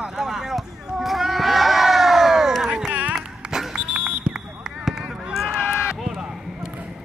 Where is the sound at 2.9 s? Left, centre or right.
Right.